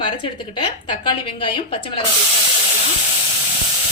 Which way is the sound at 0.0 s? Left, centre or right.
Centre.